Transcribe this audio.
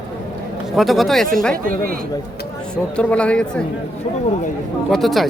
কত কত ইয়াসিন ভাই? 70 বলা হয়ে গেছে। কত চাই?